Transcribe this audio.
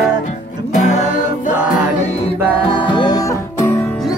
Fly back.